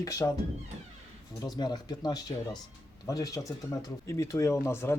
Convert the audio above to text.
Big Shad w rozmiarach 15 oraz 20 cm. Imituje ona zręczność.